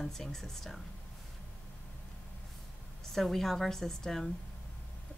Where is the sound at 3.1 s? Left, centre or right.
Centre.